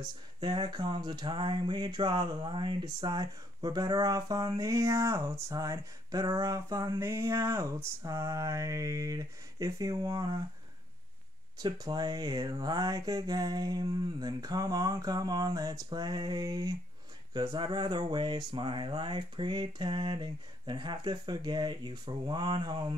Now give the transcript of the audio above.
There comes a time we draw the line, decide we're better off on the outside, better off on the outside. If you wanna to play it like a game, then come on, come on, let's play. 'Cause I'd rather waste my life pretending than have to forget you for one whole